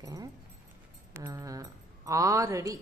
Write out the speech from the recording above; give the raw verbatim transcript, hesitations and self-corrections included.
ஆறு அடி.